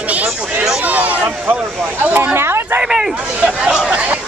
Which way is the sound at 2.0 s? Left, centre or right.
Right.